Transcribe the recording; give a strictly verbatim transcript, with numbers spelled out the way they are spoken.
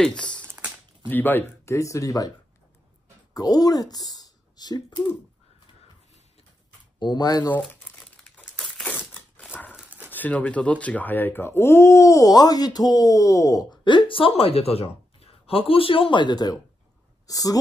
イツ、リバイブ、ゲイツリバイブ。ゴーレツ、シップ。お前の忍びとどっちが早いか。おー、アギトー。え ?さん 枚出たじゃん。箱推しよんまい出たよ。すご。